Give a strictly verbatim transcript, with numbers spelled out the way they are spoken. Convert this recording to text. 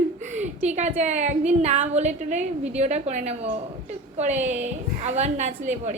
ঠিক আছে, একদিন না বলে টলে ভিডিওটা করে নেবো টুক করে, আবার নাচলে পরে।